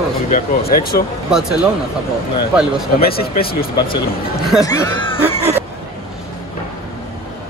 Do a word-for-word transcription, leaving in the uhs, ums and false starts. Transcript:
Ολυμπιακός. Έξω. Μπαρτσελώνα θα πω. Ναι. Πάει λίγο Ο Μέση έχει πέσει λίγο στην Μπαρτσελώνα.